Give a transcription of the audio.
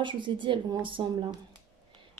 Je vous ai dit, elles vont ensemble. Hein.